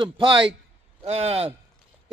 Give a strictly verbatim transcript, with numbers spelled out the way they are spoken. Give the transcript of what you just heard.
Some pipe. Uh,